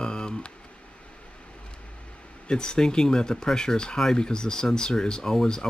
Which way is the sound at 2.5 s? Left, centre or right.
Left.